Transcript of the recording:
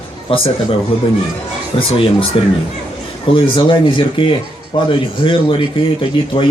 Пасе тебе в глибині при своєму стерні. Коли зелені зірки падають в гирло ріки, тоді твоя.